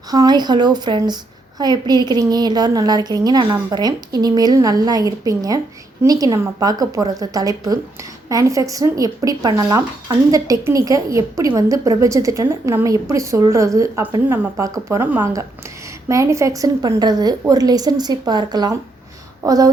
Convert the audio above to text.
Hi hello friends, எப்படி இருக்கிறீங்க? எல்லோரும் நல்லா இருக்கிறீங்க நான் நம்புகிறேன். இனிமேல் நல்லா இருப்பீங்க. இன்றைக்கி நம்ம பார்க்க போகிறது தலைப்பு மேனுஃபேக்சரிங் எப்படி பண்ணலாம், அந்த டெக்னிக்கை எப்படி வந்து பிரபஞ்சத்திட்டன்னு நம்ம எப்படி சொல்கிறது அப்படின்னு நம்ம பார்க்க போகிறோம். வாங்க, மேனுஃபேக்சரிங் பண்ணுறது ஒரு ரிலேஷன்ஷிப்பாக இருக்கலாம். அதாவது.